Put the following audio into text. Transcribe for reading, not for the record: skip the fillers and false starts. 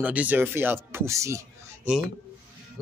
Nuh deserve fi have pussy. Eh?